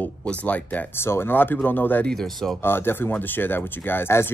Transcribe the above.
was like that. So, and a lot of people don't know that either. So definitely wanted to share that with you guys. As